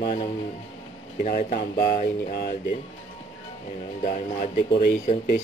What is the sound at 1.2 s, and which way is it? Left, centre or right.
Speech, left.